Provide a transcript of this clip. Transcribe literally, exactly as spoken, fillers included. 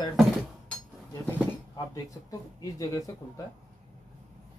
Side से जैसे कि आप देख सकते हो इस जगह से खुलता है।